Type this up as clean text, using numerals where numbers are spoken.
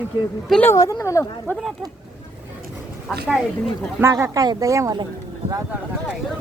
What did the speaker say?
పిలువు, వదిన పిలువు, వదిన. నాకు అక్క దయ్యం వాళ్ళ.